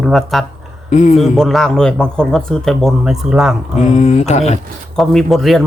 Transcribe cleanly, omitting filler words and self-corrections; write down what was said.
ว่าตัด ซื้อบนล่างด้วย บางคนก็ซื้อแต่บนไม่ซื้อล่าง อันนี้ก็มีบทเรียน